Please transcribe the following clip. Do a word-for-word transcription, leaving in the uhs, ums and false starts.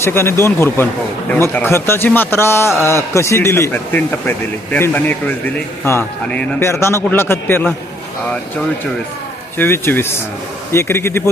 आणि दोन खुरपण. हो, तेवढं मग करावं. खताची मात्रा अ, कशी दिली? तीन टप्प्यात- तीन टप्प्यात दिली. पेरताना एक वेळेस दिली. हा. आणि नंतर पेरताना कुठला खत पेरला? अं, चोवीस चोवीस. चोवीस चोवीस. एकरी किती?